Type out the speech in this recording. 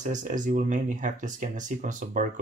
As you will mainly have to scan a sequence of barcodes.